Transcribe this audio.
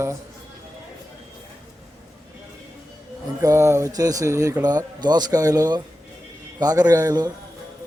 ఇంకా వచ్చేసి ఇక్కడ దోసకాయలు, కాకరకాయలు.